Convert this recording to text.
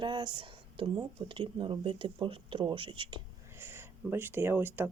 Стрес, тому потрібно робити потрошечки. Бачите, я ось так.